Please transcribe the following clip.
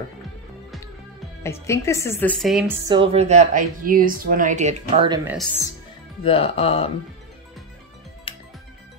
I think this is the same silver that I used when I did Artemis, the